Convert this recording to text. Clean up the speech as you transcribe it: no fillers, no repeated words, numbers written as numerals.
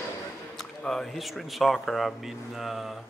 History in soccer, I've been